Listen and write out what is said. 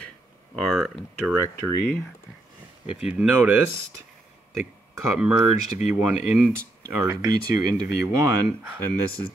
our directory. If you've noticed, they merged V1 in or V2 into V1, and this is